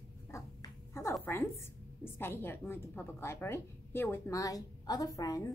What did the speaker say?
Well, hello friends. Miss Patty here at Lincoln Public Library, here with my other friends.